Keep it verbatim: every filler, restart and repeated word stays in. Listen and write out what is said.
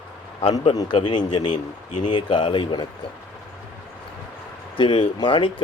அன்பன் கவிநெஞ்சனின் இனிய காலை வணக்கம். திரு மாணிக்க.